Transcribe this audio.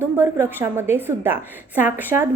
औदुंबर वृक्षामध्ये सुद्धा साक्षात.